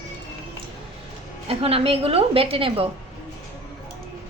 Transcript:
এখন আমি এগুলো বেটে নেব।